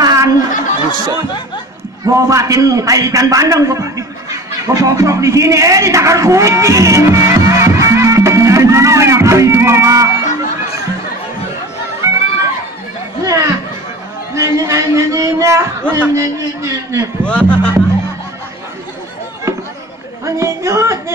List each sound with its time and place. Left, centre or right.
0.0 s chatter: right
0.9 s speech: right
2.0 s a man's voice: right
12.0 s run: right
13.2 s a sound: right
14.3 s speech: right
15.8 s a man's voice: right
16.2 s a man's voice: right
17.2 s speech: centre
20.2 s a man's voice: right